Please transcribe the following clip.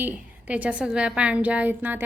त्याच्या सगळ्या पॅन्ट ज्या आहेत ना त्या.